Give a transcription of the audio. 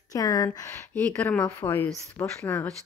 Ekan, 20% boshlang'ich.